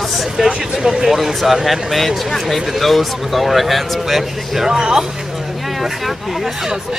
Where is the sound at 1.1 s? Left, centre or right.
Centre.